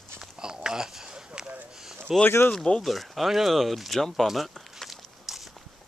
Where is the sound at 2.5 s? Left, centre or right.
Centre.